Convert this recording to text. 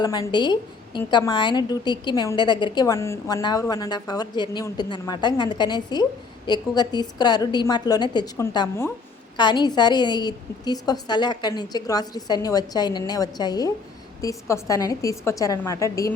అండి. ఇంకా మా ఆయన డ్యూటీకి మేము ఉండే దగ్గరికి 1 hour 1.5 hour journey ఉంటుందన్నమాట. ఇంక అందుకనేసి ఎక్కువగా తీసుకురారు, డీమార్ట్లోనే తెచ్చుకుంటాము. కానీ ఈసారి తీసుకొస్తాలే అక్కడి నుంచి గ్రాసరీస్ అన్నీ వచ్చాయి, నిన్నే వచ్చాయి, తీసుకొస్తానని తీసుకొచ్చారనమాట.